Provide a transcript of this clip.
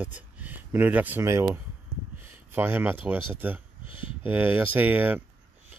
Men nu är det dags för mig att fara hemma tror jag. Så att jag säger.